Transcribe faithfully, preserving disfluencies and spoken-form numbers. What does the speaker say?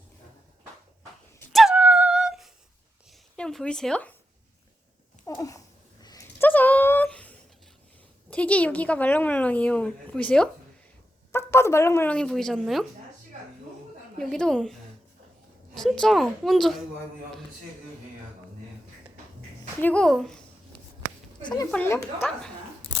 짜잔! 그냥 보이세요? 어, 어. 짜잔! 되게 여기가 말랑말랑해요. 보이세요? 딱 봐도 말랑말랑해 보이지 않나요? 여기도 진짜 완전. 아이고 아이고 염색을 해야겠네요. 그리고 손에 벌려볼까?